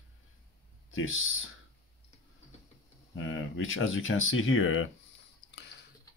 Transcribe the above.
This, which as you can see here,